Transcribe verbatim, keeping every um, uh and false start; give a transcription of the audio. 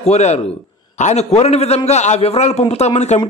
కోరారు. ఆయన కోరిన విధంగా ఆ వివరాలు పంపుతామని కమిటీ.